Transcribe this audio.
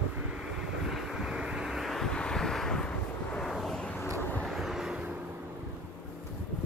(no speech)